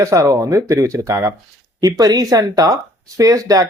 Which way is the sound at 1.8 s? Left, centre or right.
Right.